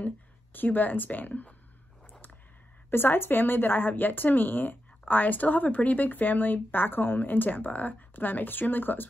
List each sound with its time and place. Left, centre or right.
0.0 s speech: left
2.9 s speech: left